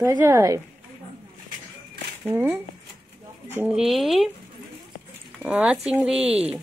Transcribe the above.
কোথায় যায়? চিংড়ি, চিংড়ি।